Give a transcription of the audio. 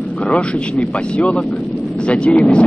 Крошечный поселок, затерянный.